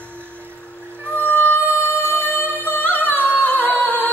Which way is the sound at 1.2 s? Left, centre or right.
Left.